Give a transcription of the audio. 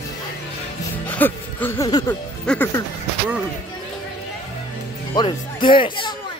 What is this?